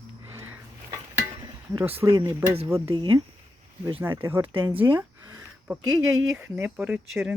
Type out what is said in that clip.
Рослини без води. Ви ж знаєте, гортензія, поки я їх не.